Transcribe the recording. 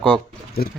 Kok.